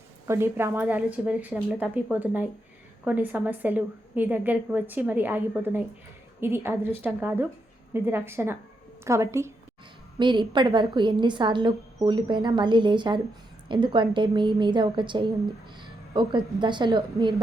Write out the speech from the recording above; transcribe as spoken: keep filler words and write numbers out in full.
కొన్ని ప్రమాదాలు చివరి క్షణంలో తప్పిపోతున్నాయి. కొన్ని సమస్యలు మీ దగ్గరకు వచ్చి మరి ఆగిపోతున్నాయి. ఇది అదృష్టం కాదు, ఇది రక్షణ. కాబట్టి మీరు ఇప్పటి వరకు ఎన్నిసార్లు కూలిపోయినా మళ్ళీ లేచారు. ఎందుకంటే మీ మీద ఒక చేయి ఉంది. ఒక దశలో మీరు.